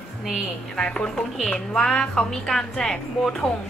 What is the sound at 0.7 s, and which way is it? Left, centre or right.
Speech, centre.